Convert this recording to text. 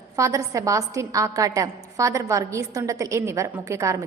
Father Sebastian Akkat, father Varghese Thundathil എന്നിവർ മുഖ്യകാർമ്മികരായി.